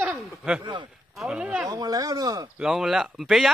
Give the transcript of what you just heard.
เอาเรื่อง ลองมาแล้วเนอะ ลองมาแล้ว มันเป๋นหยั